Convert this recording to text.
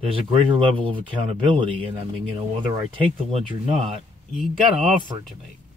There's a greater level of accountability. And I mean, you know, whether I take the lunch or not, you got to offer it to me.